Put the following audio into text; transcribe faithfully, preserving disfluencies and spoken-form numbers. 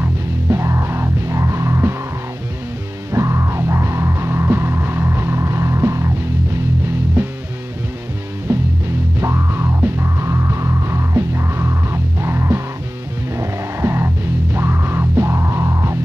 (no speech)